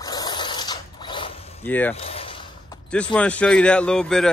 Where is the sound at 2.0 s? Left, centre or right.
Centre.